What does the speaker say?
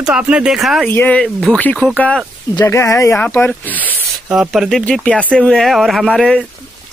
तो आपने देखा ये भूखी खो का जगह है। यहाँ पर प्रदीप जी प्यासे हुए हैं और हमारे।